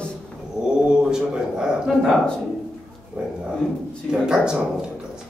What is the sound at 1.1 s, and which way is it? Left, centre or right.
Speech, centre.